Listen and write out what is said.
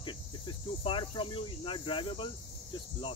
If it's too far from you, it's not drivable, just block.